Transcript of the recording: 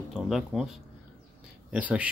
Botão da concha. Essa.